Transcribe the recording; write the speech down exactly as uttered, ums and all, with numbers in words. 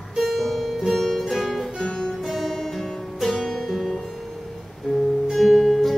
(no speech)